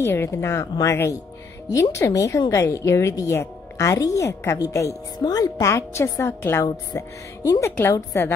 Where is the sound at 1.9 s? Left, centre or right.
Left.